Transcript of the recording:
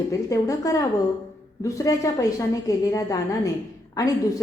झेपेल तेवढं करावं. दुसऱ्याच्या पैशाने केलेल्या दानाने आणि दुसऱ्या.